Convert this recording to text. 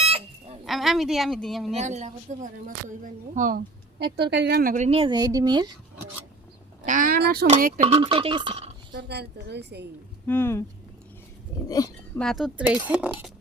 আমি দিই, আমি নিয়ে যাই। রান্না করতে পারে মতো হইবানি। হ্যাঁ, এক তরকারি রান্না করে নিয়ে যাই। এই ডিমের টানার সময় একটা ডিম ফেটে গেছে। তরকারি তো রয়েছেই। এই যে ভাত উতরাইছে।